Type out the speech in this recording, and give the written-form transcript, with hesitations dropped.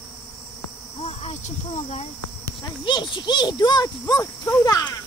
А чем помогает? Разведчики идут вот туда.